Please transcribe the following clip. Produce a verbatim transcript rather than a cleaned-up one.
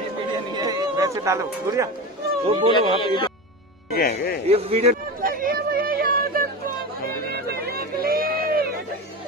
वैसे डालो गुड़िया, वो बोलो वहाँ पे ये वीडियो।